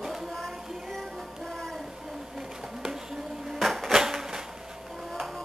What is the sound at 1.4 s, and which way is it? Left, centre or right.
Music, centre.